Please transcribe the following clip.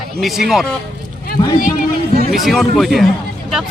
মিচিঙত কৈ দিয়া।